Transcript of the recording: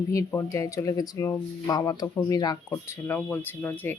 পর্যায়ে চলে গেছিলো। বাবা তো খুবই রাগ করছিল, বলছিল যে।